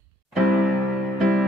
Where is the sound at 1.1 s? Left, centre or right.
Centre.